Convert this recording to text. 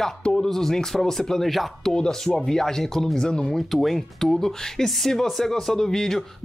Todos os links para você planejar toda a sua viagem economizando muito em tudo. E se você gostou do vídeo,